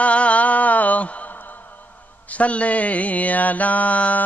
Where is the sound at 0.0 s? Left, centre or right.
Left.